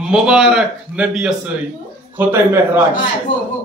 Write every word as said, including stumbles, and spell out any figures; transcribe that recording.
मुबारक नबी सई खोते मेहराज।